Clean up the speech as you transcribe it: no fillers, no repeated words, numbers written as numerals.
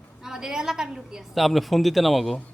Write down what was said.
আমাদের এলাকার লোকই আছে। তা আপনি ফোন দিতেন আমাকে।